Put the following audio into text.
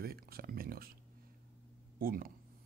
O sea, menos 1.